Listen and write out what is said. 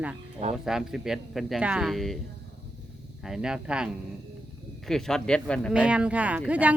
โอ้31เพิ่นจัง จ้า สิให้แนวทางคือช็อตเด็ดวันน่ะไป แมนค่ะ คือจัง